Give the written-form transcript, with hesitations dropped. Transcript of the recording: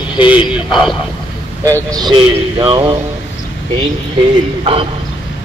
Inhale up, exhale down, inhale up.